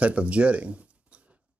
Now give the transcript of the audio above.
type of jetting.